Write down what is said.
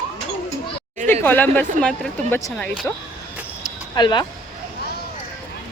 Columbus ಮಾತ್ರ ತುಂಬ ಚೆನ್ನಾಗಿತ್ತು ಅಲ್ವಾ?